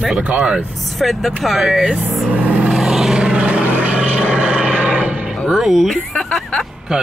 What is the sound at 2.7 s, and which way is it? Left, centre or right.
Vehicle, centre.